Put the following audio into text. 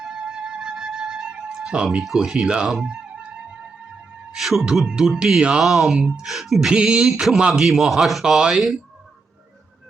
আমি কহিলাম, শুধু দুটি আম ভিখ মাগি মহাশয়।